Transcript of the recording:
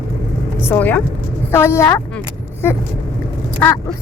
Soya. Soya.